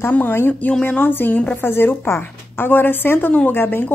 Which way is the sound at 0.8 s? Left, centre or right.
Left.